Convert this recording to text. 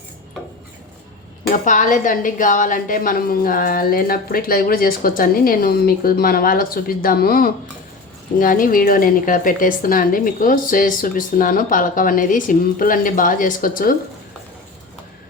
ఇంకా పాలే దండికి కావాలంటే మనం ఇంకా లేనప్పుడు ఇట్లా కూడా చేసుకోవచ్చు అండి. నేను మీకు మన వాళ్ళకు చూపిద్దాము కానీ వీడియో నేను ఇక్కడ పెట్టేస్తున్నా అండి. మీకు చేసి చూపిస్తున్నాను. పాలకోవా అనేది సింపుల్ అండి, బాగా చేసుకోవచ్చు.